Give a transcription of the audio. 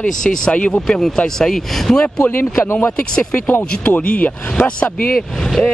Esclarecer isso aí, eu vou perguntar isso aí. Não é polêmica não, vai ter que ser feita uma auditoria para saber.